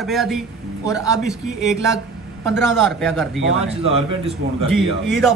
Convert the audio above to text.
रुपया थी और अब इसकी 1,15,000 रुपया कर दी है मैंने। 5,000 रुपया डिस्काउंट कर दिया। ईद।